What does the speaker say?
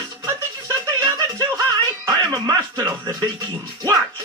I think you set the oven too high. I am a master of the baking. Watch!